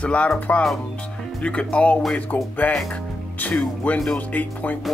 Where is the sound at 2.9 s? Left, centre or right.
Left.